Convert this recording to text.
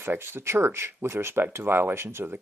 Affects the church with respect to violations of the